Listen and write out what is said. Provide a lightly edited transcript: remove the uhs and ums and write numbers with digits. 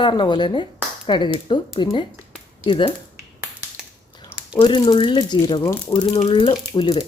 സാധാരണ പോലെ തന്നെ കടുകിട്ടു. പിന്നെ ഇത് ഒരു നുള്ള് ജീരകവും ഒരു നുള്ള് ഉലുവ.